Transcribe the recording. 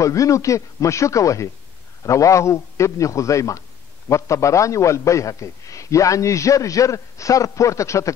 په وینو کې مشوکه وهي. رواه ابن خزیمه والطبراني والبیهقي. یعنی ژر ژر سر پورته کښته.